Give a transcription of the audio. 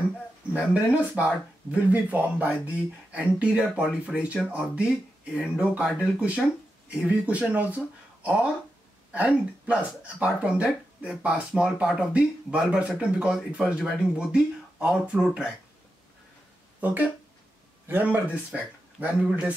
Membranous part will be formed by the anterior proliferation of the endocardial cushion, AV cushion also, or and plus apart from that the small part of the bulbar septum, because it was dividing both the outflow tract. Okay, remember this fact when we will discuss.